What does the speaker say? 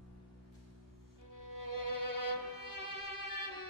(no speech)